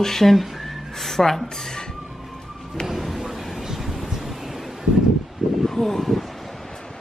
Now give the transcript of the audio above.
Ocean front. Ooh.